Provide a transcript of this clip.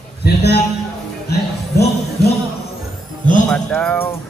Serdak, ay, dok, dok, dok. Padaw.